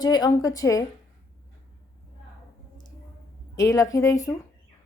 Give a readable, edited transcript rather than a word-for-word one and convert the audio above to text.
જે અંક છે એ લખી દઈશું.